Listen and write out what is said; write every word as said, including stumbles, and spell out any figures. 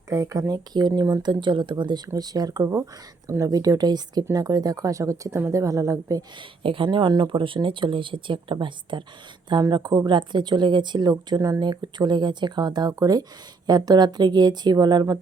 তা এখানে কী নিমন্ত্রণ, চলো তোমাদের সঙ্গে শেয়ার করব। তোমরা ভিডিওটা স্কিপ না করে দেখো, আশা করছি তোমাদের ভালো লাগবে। এখানে অন্নপ্রাশনে চলে এসেছি একটা ভাস্তার। তা আমরা খুব রাত্রে চলে গেছি, লোকজন অনেক চলে গেছে খাওয়া দাওয়া করে। এত রাত্রে গিয়েছি বলার মতো।